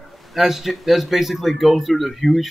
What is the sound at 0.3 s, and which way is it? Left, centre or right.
Speech, centre.